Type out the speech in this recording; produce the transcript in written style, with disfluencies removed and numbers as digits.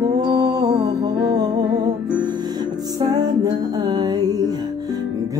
At sana ay.